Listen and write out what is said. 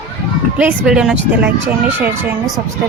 Please video నచ్చితే like చేయండి, share చేయండి, సబ్స్క్రైబ్.